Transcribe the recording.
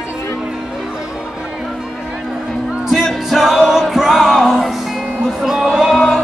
Tiptoe across the floor.